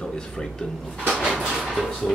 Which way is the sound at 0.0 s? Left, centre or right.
Centre.